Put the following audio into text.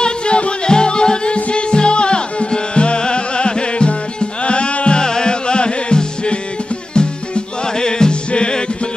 جابوا الهوى من سوا. الله ينجيك، الله ينجيك من.